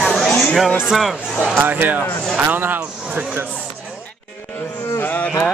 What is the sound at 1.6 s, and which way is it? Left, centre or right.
Speech, right.